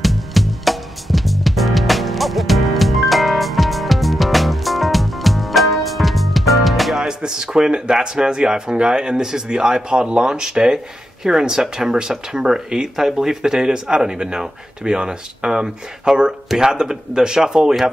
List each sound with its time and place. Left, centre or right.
0.0 s music: centre
7.0 s speech: right